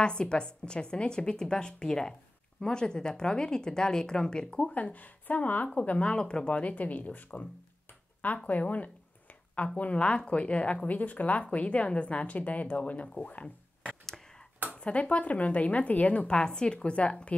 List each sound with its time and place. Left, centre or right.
0.0 s a woman's voice: left
4.7 s a woman's voice: left
5.8 s a woman's voice: left
6.5 s speech: left
8.5 s a woman's voice: left
13.8 s a sound: centre
14.8 s a woman's voice: left
16.3 s a woman's voice: left